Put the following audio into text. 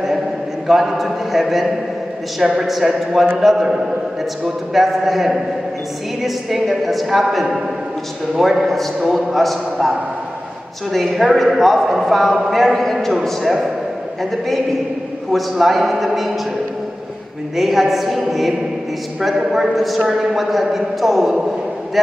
Them and gone into the heaven, the shepherds said to one another, "Let's go to Bethlehem and see this thing that has happened, which the Lord has told us about." So they hurried off and found Mary and Joseph and the baby who was lying in the manger. When they had seen him, they spread the word concerning what had been told.